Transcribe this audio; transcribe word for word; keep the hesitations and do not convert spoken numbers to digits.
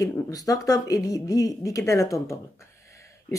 مستقطب دي دي دي كده لا تنطبق.